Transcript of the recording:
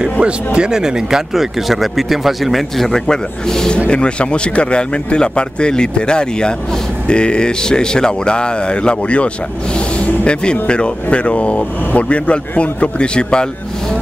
Pues tienen el encanto de que se repiten fácilmente y se recuerdan. En nuestra música realmente la parte literaria es elaborada, es laboriosa. En fin, pero volviendo al punto principal,